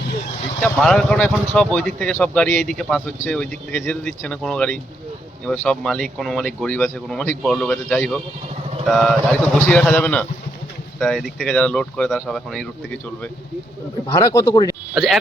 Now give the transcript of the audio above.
ভিড়টা বাড়ার কারণে এখন সব ওই দিক থেকে সব গাড়ি এইদিকে পাস হচ্ছে, ওই দিক থেকে যেতে দিচ্ছে না কোনো গাড়ি। এবার সব মালিক, কোনো মালিক গরিব আছে, কোনো মালিক বড়লোক আছে, যাই হোক, তা গাড়ি তো বসিয়ে রাখা যাবে না। তা এদিক থেকে যারা লোড করে তারা সব এখন এই রুট থেকে চলবে। ভাড়া কত করে? আচ্ছা।